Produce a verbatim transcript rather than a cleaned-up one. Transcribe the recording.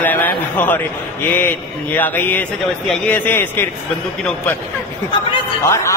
है मैम। और ये ये आ गई है, इसे जबरदस्ती आई है ऐसे इसके बंदूक की नोक पर। और।